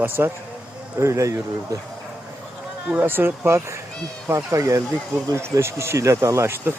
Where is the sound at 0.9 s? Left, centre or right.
Right.